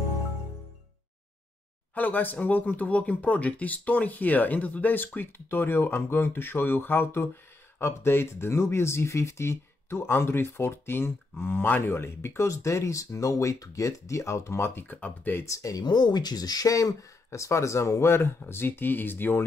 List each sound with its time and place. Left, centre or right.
2.0 s speech: left
15.4 s speech: left
15.8 s speech: left